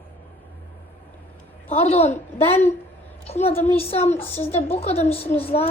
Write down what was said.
Pardon, ben kum adamıysam siz de bok adamısınız lan.